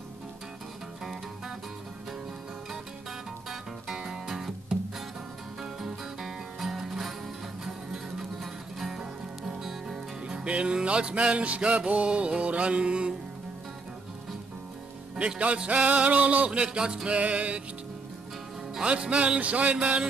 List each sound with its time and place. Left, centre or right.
3.4 s music: centre
10.2 s music: right
15.1 s music: right
16.4 s music: right
17.2 s music: right
18.8 s music: right